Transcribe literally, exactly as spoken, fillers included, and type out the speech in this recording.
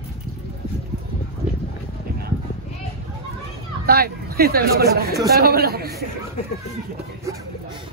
Time! Time na pala. Time na pala.